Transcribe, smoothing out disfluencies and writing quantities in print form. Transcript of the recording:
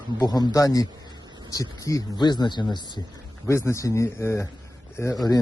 Богом дані чіткі визначеності, визначені.